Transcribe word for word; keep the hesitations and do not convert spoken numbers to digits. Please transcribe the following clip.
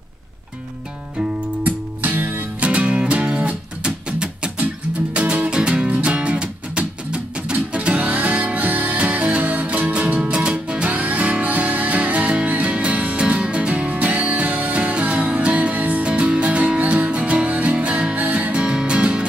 (no speech)